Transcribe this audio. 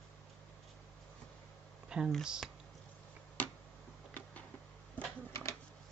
Pens.